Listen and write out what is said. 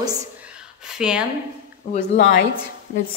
Fan with light.